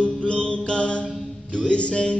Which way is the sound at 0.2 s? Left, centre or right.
Left.